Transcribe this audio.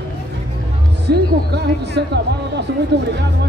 Cinco carros de Santa Bárbara, nosso muito obrigado.